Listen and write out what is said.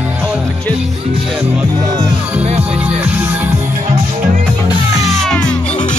Oh, it's a kids channel. I'm sorry. A family channel.